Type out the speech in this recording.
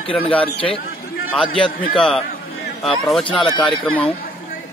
కిరణ్ గారిచే ఆధ్యాత్మిక ప్రవచనాల కార్యక్రమం.